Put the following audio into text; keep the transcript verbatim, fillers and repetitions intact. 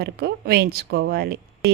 వరకు వేయించుకోవాలి.